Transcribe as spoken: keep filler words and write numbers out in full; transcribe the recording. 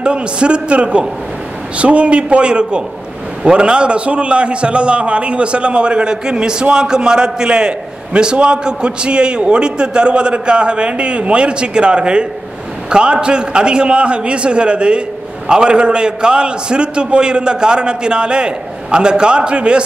சிரித்திருக்கும், சூம்பி போயிருக்கும். ஒரு நாள் ரசூலுல்லாஹி ஸல்லல்லாஹு அலைஹி வஸல்லம் அவர்களுக்கு மிஸ்வாக்கு மரத்திலே மிஸ்வாக்கு குச்சியை ஒடித்து தருவதற்காக வேண்டி முயற்சிக்கிறார்கள். காற்று அதிகமாக வீசுகிறது. அவர்களுடைய கால் சிரித்து போயிருந்த காரணத்தினாலே அந்த காற்று.